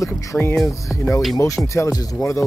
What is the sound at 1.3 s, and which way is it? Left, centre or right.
Speech, left.